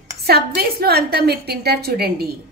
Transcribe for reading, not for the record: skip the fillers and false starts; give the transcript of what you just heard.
Subways లో అంతా మీరు తింటారు చూడండి.